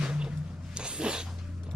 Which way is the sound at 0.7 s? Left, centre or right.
Right.